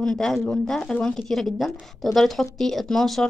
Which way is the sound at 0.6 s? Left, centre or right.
Centre.